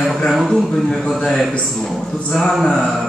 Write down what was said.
Окрему думку, він викладає письмово. Тут загальна.